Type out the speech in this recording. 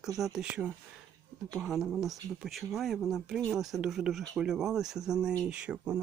Сказати, що непогано вона себе почуває, вона прийнялася, дуже-дуже хвилювалася за неї, щоб вона.